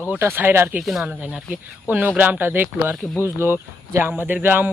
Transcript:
ওটা সাইড আর কি কোনো আনা যায় না আর কি। অন্য গ্রামটা দেখলো আর কি, বুঝলো যে আমাদের গ্রাম।